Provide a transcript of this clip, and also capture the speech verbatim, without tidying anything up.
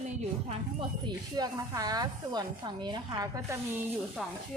มีอยู่ช้างทั้งหมดสี่เชือกนะคะ ส่วนฝั่งนี้นะคะก็จะมีอยู่สองเชือก